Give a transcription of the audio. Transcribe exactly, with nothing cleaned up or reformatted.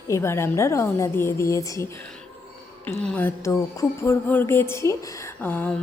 এবার আমরা রওনা দিয়ে দিয়েছি। তো খুব ভোর ভোর গেছি।